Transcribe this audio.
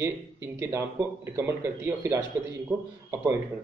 ये इनके नाम को रिकमेंड करती है और फिर राष्ट्रपति जी इनको अपॉइंट करते हैं।